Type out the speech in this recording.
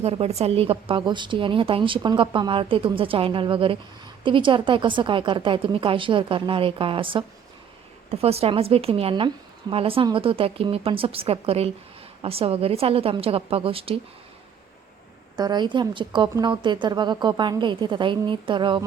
गडबड चालली, गप्पा गोष्टी आणि ह्या ताईंशी पण गप्पा मारते. तुमचं चॅनल वगैरे ते विचारताय, कसं काय करताय तुम्ही, काय शेअर करणार आहे काय असं. तर फर्स्ट टाईमच भेटली मी यांना. मला सांगत होत्या की मी पण सबस्क्राईब करेल असं वगैरे चालू होत्या आमच्या गप्पा गोष्टी. तर इथे आमचे कप नव्हते, तर बघा कप आणले इथे त्या ताईंनी. तर.